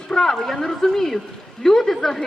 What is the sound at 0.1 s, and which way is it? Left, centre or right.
A woman's voice, centre.